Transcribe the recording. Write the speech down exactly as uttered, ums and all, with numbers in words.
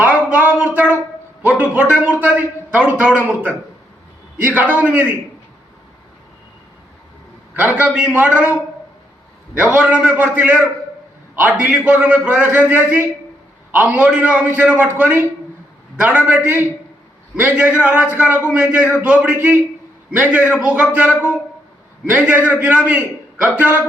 బావకు బావ ముడతాడు, పొట్టు పొట్టే ముడుతుంది, తౌడు తౌడే ముడుతుంది. ఈ కథ ఉంది మీది. కనుక మీ మాటలు ఎవరు నమ్మే పరిస్థితి లేరు. ఆ ఢిల్లీ కోసమే ప్రదర్శన చేసి ఆ మోడీనో అమిత్ షానో పట్టుకొని దండం పెట్టి మేం చేసిన అరాచకాలకు, మేం చేసిన దోపిడీకి, మేం చేసిన భూ కబ్జాలకు, మేం చేసిన బినామీ కబ్జాలకు.